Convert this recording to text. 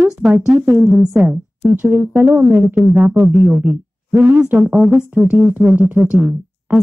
Produced by T-Pain himself, featuring fellow American rapper B.O.B., released on August 13, 2013. As